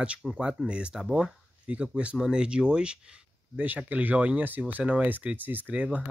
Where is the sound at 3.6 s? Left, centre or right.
Right.